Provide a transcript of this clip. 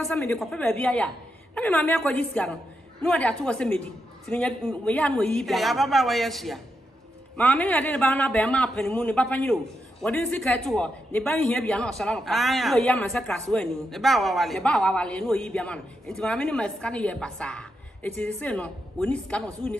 Sɛ mede kɔpɛ baabi ayɛ a, na me maame akɔgye sika no na wɔde ato hɔ sɛ medi. Nti menya meyɛ a na wɔyi bi ama. Ababaawa yɛ hyia. Maame no yɛde ne ba no abɛɛma apanimu, ne ba panyin o. Wɔde ne sika to hɔ, ne ba nhia bi a na ɔsɔre anɔpa na wayi ama sɛ class one ni. Ne ba a wawale. Ne ba a wawale na wayi bi ama no. Nti maame no ma sika no yɛ basaa. Nti sese no wɔni sika no, ɔso wɔni.